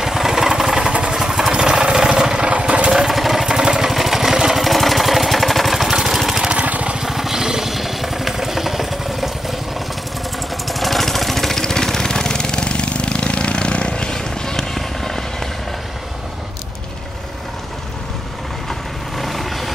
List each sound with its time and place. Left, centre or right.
0.0 s vehicle: centre
2.4 s engine: right
3.1 s vehicle: centre
3.4 s vehicle: centre
3.9 s vehicle: centre
4.6 s lawn mower: centre
6.6 s a sound: right
7.0 s vehicle: centre
10.7 s lawn mower: centre
18.7 s vehicle: centre